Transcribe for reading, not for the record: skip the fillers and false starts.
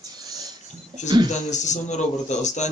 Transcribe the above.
Ще запитання стосовно Роберта. Останнє.